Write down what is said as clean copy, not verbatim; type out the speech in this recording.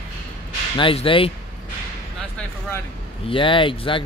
Nice day. Nice day for riding. Yeah, exactly.